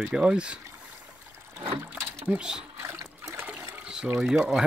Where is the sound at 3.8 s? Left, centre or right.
Centre.